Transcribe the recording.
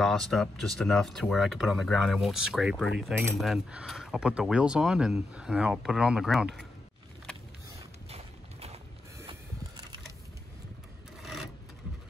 Exhaust up just enough to where I can put it on the ground. It won't scrape or anything. And then I'll put the wheels on and I'll put it on the ground.